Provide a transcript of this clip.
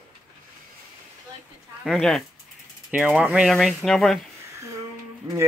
Okay. Do you want me to be stupid? No.